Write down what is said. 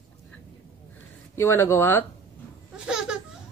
You wanna go out?